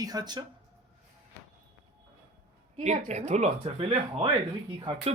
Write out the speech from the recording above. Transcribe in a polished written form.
কি খাচ্ছ? কি খাচ্ছ? এত লজ্জা পেলে হয়? তুমি কি খাচ্ছ?